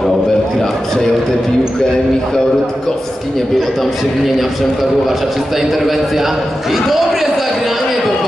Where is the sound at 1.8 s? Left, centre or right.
Centre.